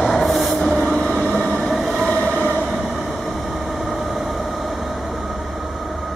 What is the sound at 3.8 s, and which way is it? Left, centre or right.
Vehicle, centre.